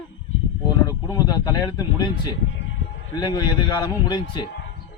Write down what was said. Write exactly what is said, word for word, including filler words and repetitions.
உன்னோட குடும்பத்தோட தலையெழுத்து முடிஞ்சுச்சு, பிள்ளைங்க எதிர்காலமும் முடிஞ்சுச்சு.